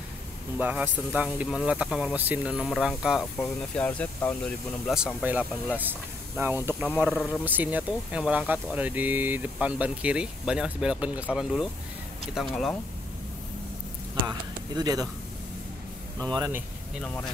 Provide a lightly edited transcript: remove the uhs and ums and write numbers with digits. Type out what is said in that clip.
Membahas tentang di mana letak nomor mesin dan nomor rangka Fortuner VRZ tahun 2016 sampai 18. Nah, untuk nomor mesinnya tuh, yang nomor rangka tuh ada di depan ban kiri. Bannya harus dibelokin ke kanan dulu. Kita ngolong. Nah, itu dia tuh nomornya nih. Ini nomornya.